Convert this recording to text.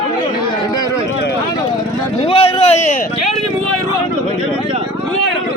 3000 ரூபாய். கேள்வி 3000 ரூபா. 3000.